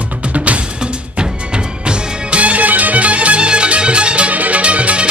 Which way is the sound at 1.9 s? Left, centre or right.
Right.